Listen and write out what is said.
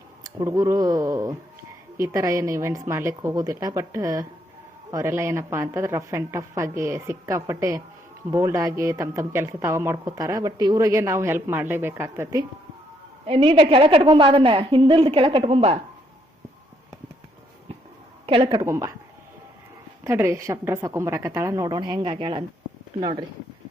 ಹುಡುಗರು ಈ ಥರ ಏನು ಇವೆಂಟ್ಸ್ ಮಾಡ್ಲಿಕ್ಕೆ ಹೋಗೋದಿಲ್ಲ. ಬಟ್ ಅವರೆಲ್ಲ ಏನಪ್ಪ ಅಂತಂದ್ರೆ rough and tough ಆಗಿ, ಸಿಕ್ಕಾಪಟ್ಟೆ ಬೋಲ್ಡ್ ಆಗಿ ತಮ್ಮ ತಮ್ಮ ಕೆಲಸ ತಾವ ಮಾಡ್ಕೋತಾರೆ. ಬಟ್ ಇವ್ರಿಗೆ ನಾವು ಹೆಲ್ಪ್ ಮಾಡಲೇಬೇಕಾಗ್ತತಿ. ನೀಟಾಗಿ ಕೆಳಗೆ ಕಟ್ಕೊಂಬ ಅದನ್ನ, ಹಿಂದಲ್ದ ಕೆಳಗೆ ಕಟ್ಕೊಂಬ, ಕೆಳಗೆ ಕಟ್ಕೊಂಬ. ತಡ್ರಿ, ಶಪ್ ಡ್ರೆಸ್ ಹಾಕೊಂಬರಕತ್ತಾಳ, ನೋಡೋಣ ಹೆಂಗಾಗ್ಯಾಳ ಅಂತ. ನೋಡ್ರಿ.